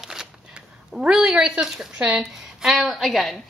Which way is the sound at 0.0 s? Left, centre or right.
Centre.